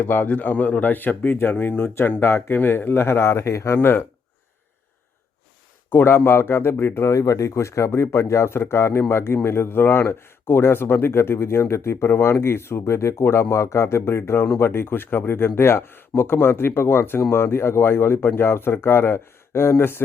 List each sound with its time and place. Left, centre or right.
0.0 s speech: left
3.8 s speech: left
5.9 s speech: left
7.1 s a man's voice: left